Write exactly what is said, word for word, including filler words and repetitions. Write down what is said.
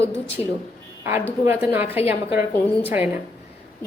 রোদ্দুর ছিল, আর দুপুরবেলাতে না খাইয়ে আমাকে আর কোনোদিন ছাড়ে না।